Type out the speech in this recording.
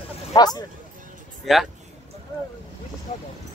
Yeah.